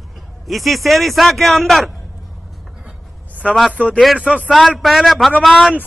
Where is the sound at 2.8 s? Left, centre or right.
Right.